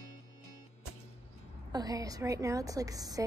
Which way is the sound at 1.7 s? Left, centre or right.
Centre.